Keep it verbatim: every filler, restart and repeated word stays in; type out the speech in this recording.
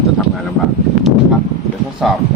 จะทำงานลำบากนะครับเดี๋ยวทดสอบ